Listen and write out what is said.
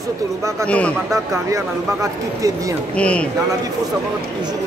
Tolobaka ntango na banda carrière, nalobaka tout est bien dans la vie, faut savoir toujours.